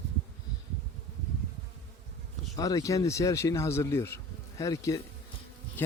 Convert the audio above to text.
Arı kendisi her şeyini hazırlıyor.